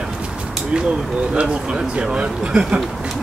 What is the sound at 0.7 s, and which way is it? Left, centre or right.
Speech, centre.